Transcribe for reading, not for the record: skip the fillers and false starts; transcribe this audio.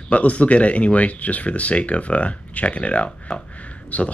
But let's look at it anyway, just for the sake of checking it out. So the